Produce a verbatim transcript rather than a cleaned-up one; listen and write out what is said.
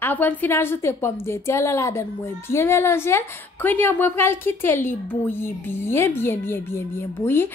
Apre m fin ajoute pòmdetè la ladan, mwen byen melanje l. Kounye a mwen pral kite li bouyi byen byen byen byen byen bouyi.